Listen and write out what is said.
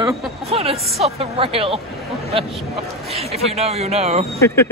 What a Southern Rail restaurant. If you know, you know.